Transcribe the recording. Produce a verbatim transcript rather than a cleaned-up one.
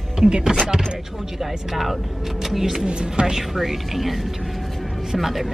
and get the stuff that I told you guys about. We just need some fresh fruit and some other